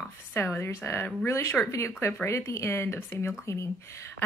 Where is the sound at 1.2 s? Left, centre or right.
Left.